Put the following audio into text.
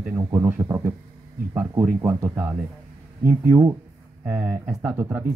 Non conosce proprio il parkour in quanto tale. In più è stato travisato.